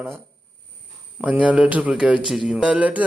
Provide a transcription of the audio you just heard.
മഞ്ഞ അലേർട്ട് പ്രഖ്യാപിച്ചിരിക്കുന്നത്. അലേർട്ട്.